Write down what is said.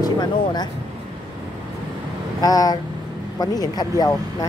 ชิมาโน่นะ วันนี้เห็นคันเดียวนะ